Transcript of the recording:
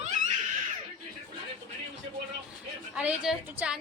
আর এই যে একটু চা।